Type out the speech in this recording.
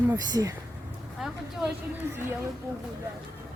Ми всі. А я хотіла сьогодні з Євою погуляти.